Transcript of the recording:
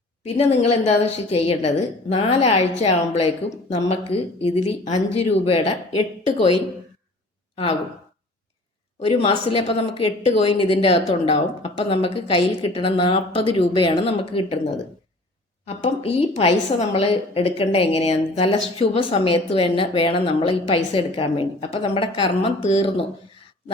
പിന്നെ നിങ്ങൾ എന്താണെന്ന് വെച്ചാൽ ചെയ്യേണ്ടത്, 4 ആഴ്ച ആകുമ്പോഴേക്കും നമുക്ക് ഇതിൽ 5 രൂപയുടെ 8 കോയിൻ ആകും ഒരു മാസത്തിലപ്പം. നമുക്ക് 8 കോയിൻ ഇതിന്റെ അകത്തുണ്ടാവും. അപ്പം നമുക്ക് കയ്യിൽ കിട്ടണ 40 രൂപയാണ് നമുക്ക് കിട്ടുന്നത്. അപ്പം ഈ പൈസ നമ്മൾ എടുക്കേണ്ടത് എങ്ങനെയാണ്? നല്ല ശുഭ സമയത്ത് തന്നെ വേണം നമ്മൾ ഈ പൈസ എടുക്കാൻ വേണ്ടി. അപ്പം നമ്മുടെ കർമ്മം തീർന്നു.